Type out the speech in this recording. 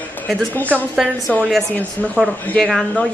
Entonces como que vamos a estar en el sol y así, entonces mejor llegando.